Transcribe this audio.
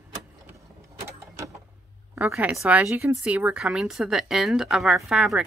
Okay, so as you can see, we're coming to the end of our fabric.